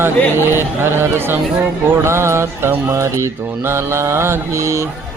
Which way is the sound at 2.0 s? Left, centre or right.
Right.